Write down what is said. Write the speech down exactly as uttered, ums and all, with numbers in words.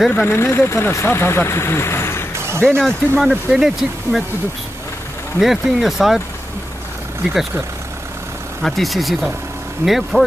बनाने दे तना सात हजार की देना ती माने पेने चिक में तुदुक्स नेर्तिंग ने साहब दिकस कर आती सीसी तो ने खो।